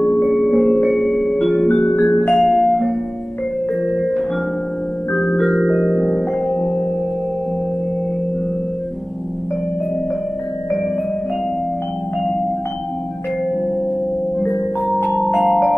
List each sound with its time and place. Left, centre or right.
0.3 s music: centre
2.3 s music: centre
5.1 s music: centre
5.5 s music: centre
6.5 s music: centre
14.5 s music: centre